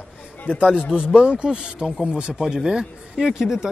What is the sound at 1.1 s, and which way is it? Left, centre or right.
Speech, right.